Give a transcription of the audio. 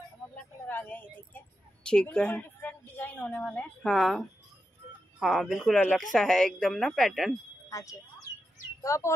अब अगला कलर आ गया, ये देखिए। ठीक है। डिफरेंट डिजाइन होने वाले हैं। हाँ हाँ, बिल्कुल अलग सा है एकदम ना पैटर्न। हाँ जी, तो आप।